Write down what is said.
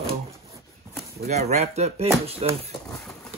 We got wrapped up paper stuff.